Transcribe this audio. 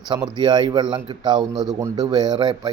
സമൃദ്ധിയായി വെള്ളം കിട്ടാവുന്നത് കൊണ്ട് വേറെ.